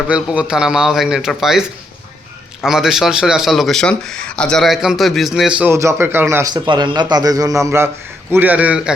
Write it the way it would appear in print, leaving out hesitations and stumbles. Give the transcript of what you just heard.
বেলপুকুর থানা, মা ভাগ্নে এন্টারপ্রাইজ আমাদের সরাসরি আসার লোকেশন। আর যারা একান্তই বিজনেস ও জবের কারণে আসতে পারেন না, তাদের জন্য আমরা কুরিয়ারের।